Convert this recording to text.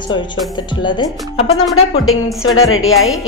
ഒഴിച്ചു കൊടുത്തിട്ടുള്ളത്. അപ്പോൾ നമ്മുടെ പുഡിംഗ് മിക്സ് ഇവിടെ റെഡിയായി.